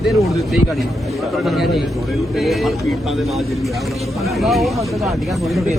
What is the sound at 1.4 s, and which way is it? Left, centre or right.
Speech, centre.